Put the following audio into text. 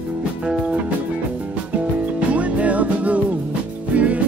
Going down the road.